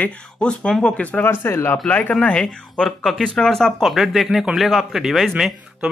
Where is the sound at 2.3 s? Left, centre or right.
Centre.